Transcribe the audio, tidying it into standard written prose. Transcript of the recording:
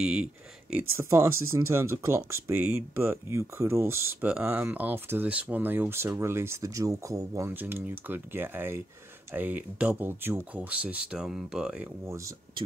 It's the fastest in terms of clock speed, but you could also, after this one they also released the dual core ones, and you could get a double dual core system, but it was